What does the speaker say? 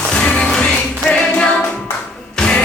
지금이 되면.